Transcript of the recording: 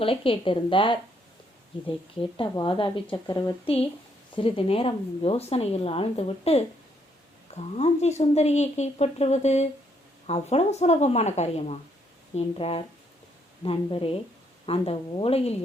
கேட்டிருந்தார். இதை கேட்ட வாதாபி சக்கரவர்த்தி சிறிது நேரம் யோசனையில் ஆழ்ந்துவிட்டு, காஞ்சி சுந்தரியை கைப்பற்றுவது அவ்வளவு சுலபமான காரியமா என்றார். நண்பரே, அந்த ஓலையில்